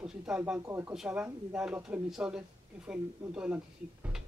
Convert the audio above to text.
Deposita al banco Scotiabank y da los 3.000 soles, que fue el monto del anticipo.